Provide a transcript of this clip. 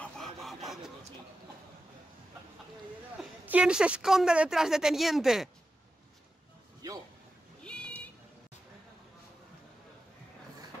¿Quién se esconde detrás de Teniente? Yo.